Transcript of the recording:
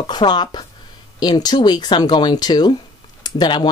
Crop in 2 weeks I'm going to, that I want.